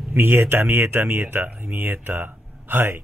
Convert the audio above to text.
見えた見えた見えた見えた。はい。